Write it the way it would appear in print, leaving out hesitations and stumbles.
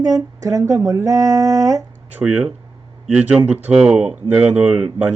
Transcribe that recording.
그런 거 몰라. 초야, 예전부터 내가 널 많이.